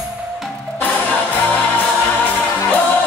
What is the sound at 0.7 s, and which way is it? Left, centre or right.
Music, left.